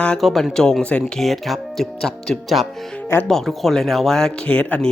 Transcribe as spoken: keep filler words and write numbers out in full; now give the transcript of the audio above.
ก็บรรจงเซ็นเคสครับ จึบจับจึบจับ แอดบอกทุกคนเลยนะว่าเคสอันนี้